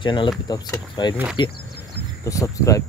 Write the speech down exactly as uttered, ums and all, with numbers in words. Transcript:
Channel अभी तक subscribe नहीं किया तो सब्सक्राइब।